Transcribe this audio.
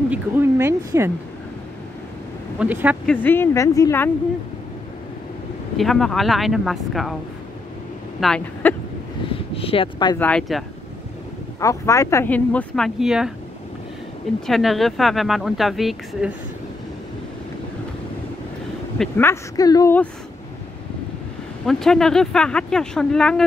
Die grünen Männchen. Und ich habe gesehen, wenn sie landen, die haben auch alle eine Maske auf. Nein, Scherz beiseite. Auch weiterhin muss man hier in Teneriffa, wenn man unterwegs ist, mit Maske los. Und Teneriffa hat ja schon lange